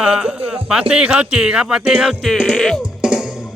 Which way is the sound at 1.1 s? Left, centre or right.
Right.